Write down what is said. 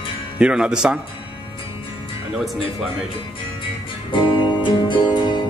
You don't know the song? I know it's an A flat major.